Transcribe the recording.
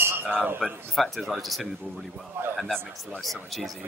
But the fact is I was just hitting the ball really well, and that makes life so much easier.